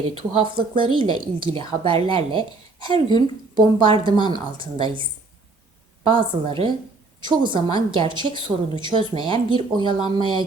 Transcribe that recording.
Tuhaflıklarıyla ilgili haberlerle her gün bombardıman altındayız. Bazıları çoğu zaman gerçek sorunu çözmeyen bir oyalanmaya.